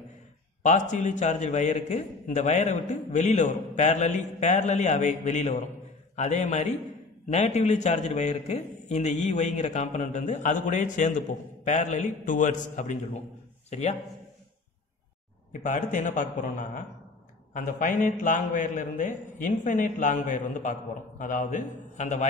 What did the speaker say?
Positively charge வயருக்கு இந்த வயரை விட்டு வெளியில் வரும், பேரலலி அவே வெளியில் வரும். அதே மாதிரி நெகட்டிவ்லி சார்ஜ் வயருக்கு இந்த இஒய்ங்கிற காம்பனண்ட் வந்து அது கூடயே சேர்ந்து போகும், பேரலலி டுவர்ட்ஸ் அப்படின்னு சொல்லுவோம். சரியா? இப்போ அடுத்து என்ன பார்க்க போகிறோம்னா, அந்த finite long வயர்லேருந்தே infinite long wire வந்து பார்க்க போகிறோம். அதாவது அந்த